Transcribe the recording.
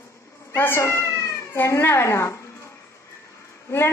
என்ன வேணும்? இல்லை.